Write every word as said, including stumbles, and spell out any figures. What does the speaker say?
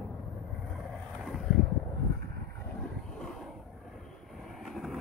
(no speech)